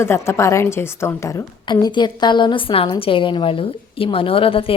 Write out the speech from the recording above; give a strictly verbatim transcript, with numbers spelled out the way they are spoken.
దత్తపారాయణ చేస్తూ ఉంటారు. అన్ని తీర్థాల్లోనూ స్నానం చేయలేని వాళ్ళు ఈ మనోరథ.